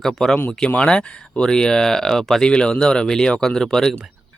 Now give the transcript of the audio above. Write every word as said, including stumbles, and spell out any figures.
போகிற முக்கியமான ஒரு பதவியில் வந்து அவரை வெளியே உட்காந்துருப்பார்.